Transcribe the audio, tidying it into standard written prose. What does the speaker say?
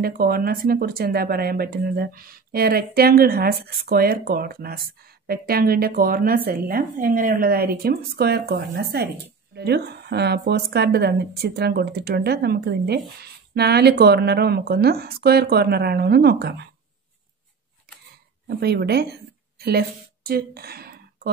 കോർണേഴ്സിനെ കുറിച്ച് എന്താ പറയാൻ പറ്റുന്നത്? A rectangle has square corners. റെക്റ്റാങ്കിളിന്റെ corners എല്ലാം എങ്ങനെയുള്ളതായിരിക്കും? സ്ക്വയർ കോർണേഴ്സ് ആയിരിക്കും. ഒരു പോസ്റ്റ് കാർഡ് തന്ന ചിത്രം കൊടുത്തിട്ടുണ്ട്. നമുക്കിതിന്റെ നാല് കോർണറും നമുക്കൊന്ന് സ്ക്വയർ കോർണറാണോ എന്ന് നോക്കാം. അപ്പോൾ ഇവിടെ ലെഫ്റ്റ്.